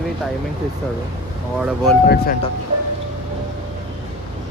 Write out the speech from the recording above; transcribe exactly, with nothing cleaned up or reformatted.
Timings ఇస్తాడు వాడు world trade centre.